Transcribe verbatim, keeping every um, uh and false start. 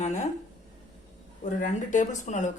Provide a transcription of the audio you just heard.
நான் ஒரு ரெண்டு டேபிள் ஸ்பூன் அளவுக்கு.